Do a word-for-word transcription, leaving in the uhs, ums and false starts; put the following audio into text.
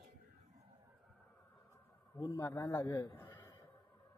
ऊन मारणार लागेल.